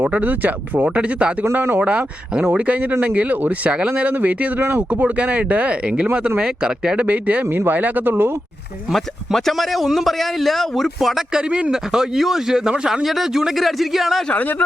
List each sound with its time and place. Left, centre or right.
0.0 s speech: right
0.8 s speech: right
8.9 s a man's voice: centre
11.3 s speech: centre